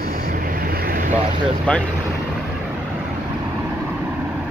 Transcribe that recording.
Bah, cheers, bye.